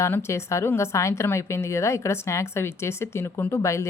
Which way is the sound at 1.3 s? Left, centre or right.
Left.